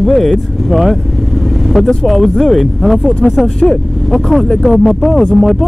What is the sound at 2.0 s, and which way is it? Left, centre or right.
Speech, centre.